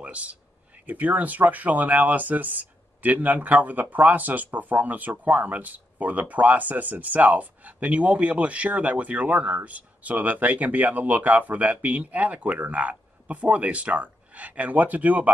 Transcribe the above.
If your instructional analysis didn't uncover the process performance requirements for the process itself, then you won't be able to share that with your learners so that they can be on the lookout for that being adequate or not before they start, and what to do about.